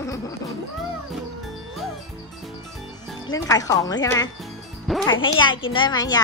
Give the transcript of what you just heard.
เล่นขายของเลยใช่ไหม ขายให้ยายกินด้วยไหมยาย